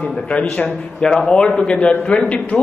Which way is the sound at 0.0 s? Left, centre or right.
Centre.